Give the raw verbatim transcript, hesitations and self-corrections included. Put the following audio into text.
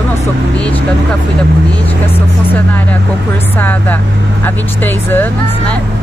Eu não sou política, nunca fui da política, sou funcionária concursada há vinte e três anos, né?